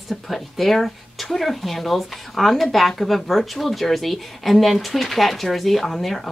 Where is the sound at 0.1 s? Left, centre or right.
Centre.